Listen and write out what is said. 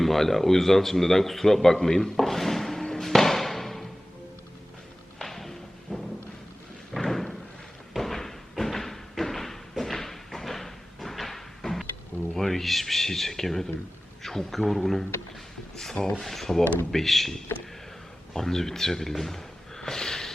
Hala. O yüzden şimdiden kusura bakmayın. Var ya, hiçbir şey çekemedim. Çok yorgunum. Saat sabahın 5'i. Anca bitirebildim.